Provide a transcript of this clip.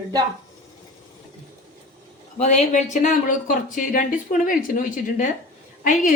കേട്ടോ. അപ്പോൾ അതേ വെളിച്ചെണ്ണ നമ്മൾ കുറച്ച് 2 സ്പൂൺ വെളിച്ചെണ്ണ ഒഴിച്ചിട്ടുണ്ട്. അതിലേക്ക്.